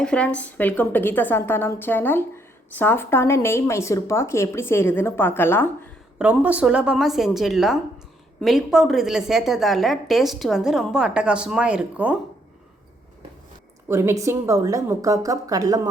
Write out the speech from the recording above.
Friends, welcome to Geetha Santhanam channel. சாஃப்டான நெய் மைசூர் பாக் எப்படி செய்கிறதுன்னு பார்க்கலாம். ரொம்ப சுலபமாக செஞ்சிடலாம். மில்க் பவுட்ரு இதில் சேர்த்ததால் டேஸ்ட் வந்து ரொம்ப அட்டகாசமாக இருக்கும். ஒரு மிக்சிங் பவுலில் 3/4 கப் கடலை.